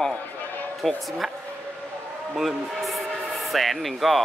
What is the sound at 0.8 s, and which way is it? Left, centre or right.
Speech, centre.